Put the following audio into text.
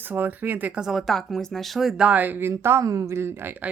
Клієнти і казали: "Так, ми знайшли, да, він там,